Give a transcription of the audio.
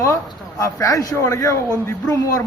ಆ fan show ಒಳಗೆ ಒಂದಿಬ್ರು ಮೂವರು.